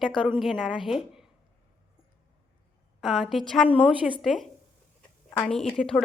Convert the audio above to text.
करून घेणार आहे. ती छान मऊ शिजते आणि इथे थोडं.